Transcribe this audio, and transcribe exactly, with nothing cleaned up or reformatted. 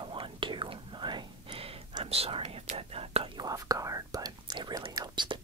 One, two. I, I'm sorry if that uh, caught you off guard, but it really helps the